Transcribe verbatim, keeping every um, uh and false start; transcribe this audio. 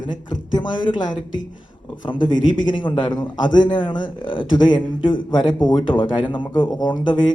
ഇതിന് കൃത്യമായൊരു clarity from the very beginning ഉണ്ടായിരുന്നു. അത് തന്നെയാണ് to the end വരെ പോയിട്ടുള്ളത്. കാര്യം നമുക്ക് on the way.